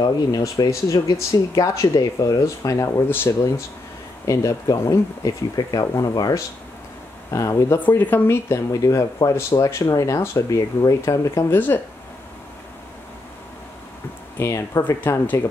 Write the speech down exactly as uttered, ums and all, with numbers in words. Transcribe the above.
Doggy, no spaces. You'll get to see Gotcha Day photos, find out where the siblings end up going if you pick out one of ours. Uh, we'd love for you to come meet them. We do have quite a selection right now, so it'd be a great time to come visit. And perfect time to take a